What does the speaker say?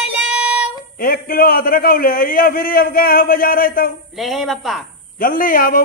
1 kilo अदरक ले आइए फिर, अब गए हो बाजार है तो। ले है बप्पा। जल्दी आओ।